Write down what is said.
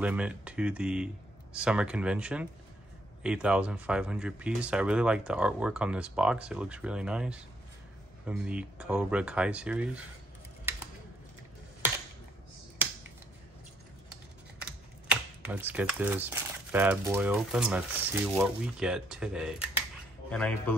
Limit to the summer convention, 8,500 piece. I really like the artwork on this box. It looks really nice from the Cobra Kai series. Let's get this bad boy open. Let's see what we get today. And I believe